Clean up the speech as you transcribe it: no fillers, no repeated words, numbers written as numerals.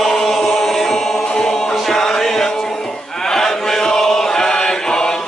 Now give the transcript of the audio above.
Chariot, and we'll all hang on.